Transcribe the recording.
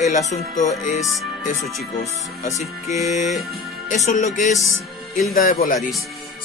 El asunto es eso, chicos. Así que eso es lo que es Hilda de Polaris.